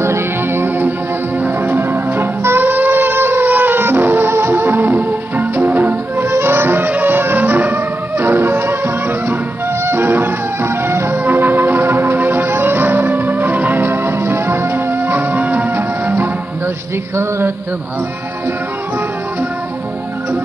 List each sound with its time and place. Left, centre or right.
0.0 s music: right